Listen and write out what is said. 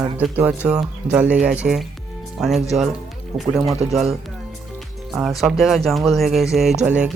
আর দেখতে পাচ্ছ জল লেগে আছে, অনেক জল, পুকুরের মতো জল। আর সব জায়গায় জঙ্গল হয়ে গেছে এই জলে।